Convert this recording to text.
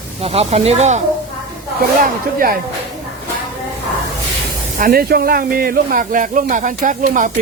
นะครับคันนี้ก็ ช่วงล่างชุดใหญ่ อันนี้ช่วงล่างมีลูกหมากแหลกลูกหมากคันชักลูกหมากปีก